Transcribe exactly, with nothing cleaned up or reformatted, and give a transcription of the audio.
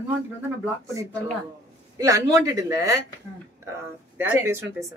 Unwanted வந்து நான் black பண்ணிருப்பேன்ல. இல்ல, அன்வான்ட் இல்ல, யார் பேசணும்னு பேசுறேன்.